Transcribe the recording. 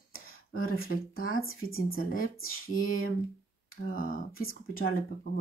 Reflectați, fiți înțelepți și fiți cu picioarele pe pământ.